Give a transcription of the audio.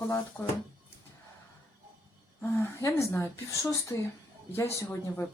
Шоколадкою. Я не знаю, 5:30 я сьогодні.